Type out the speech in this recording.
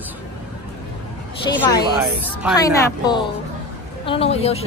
Shave ice, pineapple. I don't know what Yoshi.